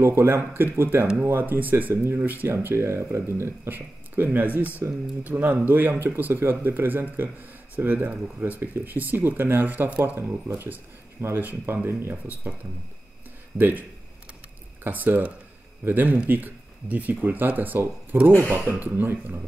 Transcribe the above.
Ocoleam cât puteam, nu atinsesem, nici nu știam ce e aia prea bine. Așa. Când mi-a zis, într-un an, doi, am început să fiu atât de prezent că se vedea lucrul respectiv. Și sigur că ne-a ajutat foarte mult lucrul acesta. Și mai ales și în pandemie a fost foarte mult. Deci, ca să vedem un pic dificultatea sau proba pentru noi până la